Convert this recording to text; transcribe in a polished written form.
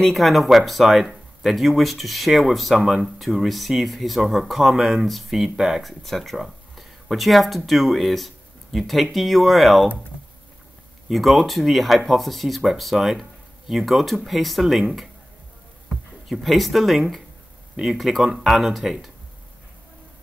Any kind of website that you wish to share with someone to receive his or her comments, feedbacks, etc. What you have to do is you take the URL, you go to the Hypotheses website, you go to paste the link, you paste the link, you click on annotate.